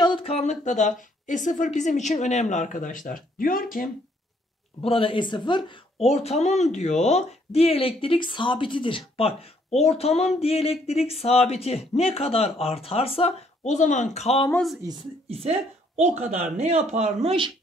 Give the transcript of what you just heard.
Yalıtkanlıkta da E0 bizim için önemli arkadaşlar. Diyor ki burada E0 ortamın diyor dielektrik sabitidir. Bak, ortamın dielektrik sabiti ne kadar artarsa o zaman K'mız ise o kadar ne yaparmış?